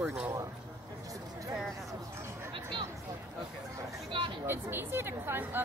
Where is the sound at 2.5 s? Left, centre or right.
Right.